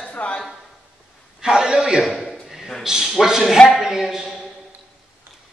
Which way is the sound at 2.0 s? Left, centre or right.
Centre.